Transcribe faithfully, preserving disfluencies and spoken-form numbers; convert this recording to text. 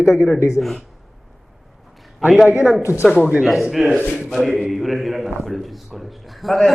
ಬೇಕಾಗಿರೋ ಡಿಸೈನ್. ಹಂಗಾಗಿ ನಾನು ಚುಚ್ಚಕ್ ಹೋಗ್ಲಿಲ್ಲ. ಬರೀ ಇವರೇ ಹೀರೋಯಿನ್ ಹಾಕೊಳ್ಳಿ, ಚುಚ್ಕೊಳ್ಳಿ ಅಷ್ಟೇ.